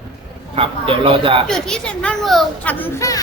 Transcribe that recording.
ครับ เดี๋ยวเราจะ อยู่ที่เซ็นทรัลเวิลด์ชั้น5